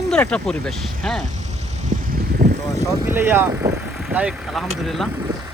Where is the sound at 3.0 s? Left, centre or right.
Centre.